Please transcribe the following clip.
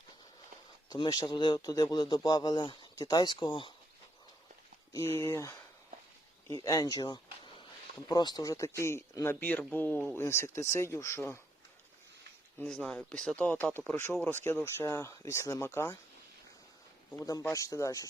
То ми ще туди були додали китайського і Енджіо. Там просто вже такий набір був інсектицидів, що не знаю. Після того тато пройшов, розкидав ще від слимака. Будемо бачити далі.